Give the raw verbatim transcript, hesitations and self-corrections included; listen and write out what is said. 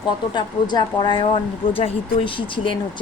কতটা প্রজাপরায়ণ, প্রজাহিতৈষী ছিলেন হচ্ছে।